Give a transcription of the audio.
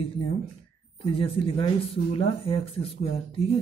देख लें हम, तो जैसे लिखा है 16x², ठीक है।